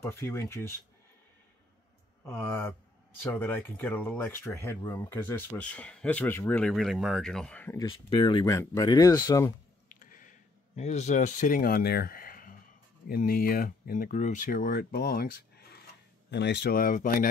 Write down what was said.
A few inches so that I can get a little extra headroom, because this was really, really marginal. It just barely went, but it is sitting on there in the grooves here where it belongs, and I still have my